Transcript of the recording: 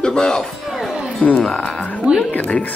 The mouth. Nah, look at it.